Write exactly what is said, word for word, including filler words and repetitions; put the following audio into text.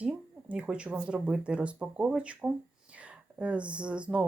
І хочу вам зробити розпаковочку. Знову.